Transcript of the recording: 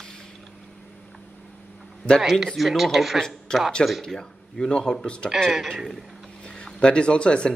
That means you know how to structure it, yeah. You know how to structure it really. That is also essential.